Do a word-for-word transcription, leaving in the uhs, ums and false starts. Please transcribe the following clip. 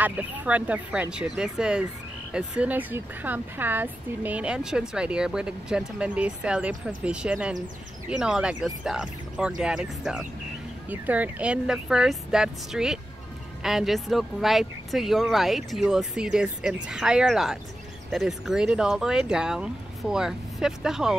At the front of Friendship. This is as soon as you come past the main entrance right here where the gentlemen, they sell their provision and you know, all that good stuff, organic stuff. You turn in the first that street and just look right to your right. You will see this entire lot that is graded all the way down for fifty homes.